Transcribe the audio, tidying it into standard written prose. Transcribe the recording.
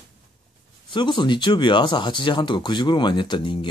それこそ日曜日は朝8時半とか9時頃まで寝てた人間。